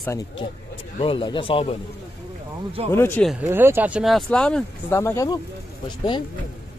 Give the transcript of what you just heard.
92. Bo'ldi aka, sog' bo'ling. Buni-chi? He, charchamayapsizlarmi? Sizdanmi aka bu? Qo'shib.